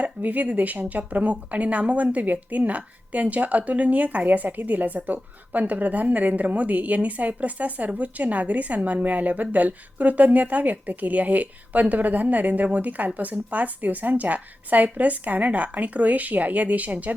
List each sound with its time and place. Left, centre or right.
0.0 s a woman's voice: right